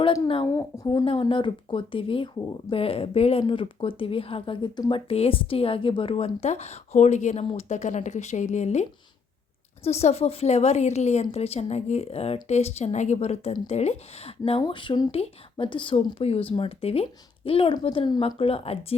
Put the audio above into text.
ಒಳಗೆ ನಾವು ಹೂರಣವನ್ನು ರುಬ್ಕೋತೀವಿ, ಬೇಳೆಯನ್ನು ರುಬ್ಕೋತೀವಿ. ಹಾಗಾಗಿ ತುಂಬ ಟೇಸ್ಟಿಯಾಗಿ ಬರುವಂಥ ಹೋಳಿಗೆ ನಮ್ಮ ಉತ್ತರ ಕರ್ನಾಟಕ ಶೈಲಿಯಲ್ಲಿ. ಸೊ ಸ್ವಲ್ಪ ಫ್ಲೇವರ್ ಇರಲಿ ಅಂತೇಳಿ, ಚೆನ್ನಾಗಿ ಟೇಸ್ಟ್ ಚೆನ್ನಾಗಿ ಬರುತ್ತೆ ಅಂತೇಳಿ ನಾವು ಶುಂಠಿ ಮತ್ತು ಸೋಂಪು ಯೂಸ್ ಮಾಡ್ತೀವಿ. ಇಲ್ಲಿ ನೋಡ್ಬೋದು ನನ್ನ ಮಕ್ಕಳು ಅಜ್ಜಿ.